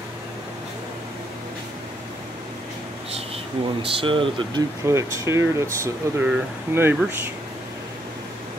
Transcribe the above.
One side of the duplex here, that's the other neighbors.